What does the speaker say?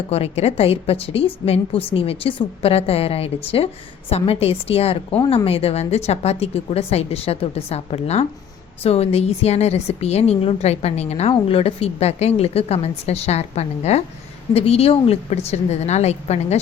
குறைக்கிற தயிர் பச்சடி வெண்பூசணி வச்சு சூப்பராக தயாராகிடுச்சு. செம்ம டேஸ்டியாக இருக்கும். நம்ம இதை வந்து சப்பாத்திக்கு கூட சைட் டிஷ்ஷாக தொட்டு சாப்பிட்லாம். ஸோ இந்த ஈஸியான ரெசிப்பியை நீங்களும் ட்ரை பண்ணிங்கன்னா உங்களோட ஃபீட்பேக்கை எங்களுக்கு கமெண்ட்ஸில் ஷேர் பண்ணுங்கள். இந்த வீடியோ உங்களுக்கு பிடிச்சிருந்ததுன்னா லைக் பண்ணுங்கள்.